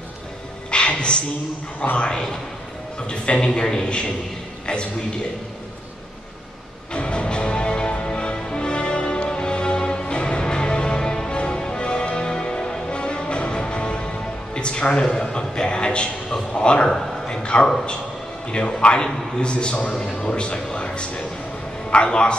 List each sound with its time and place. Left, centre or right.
0.7 s a sound: left
1.8 s a man's voice: left
6.9 s music: left
14.5 s a man's voice: left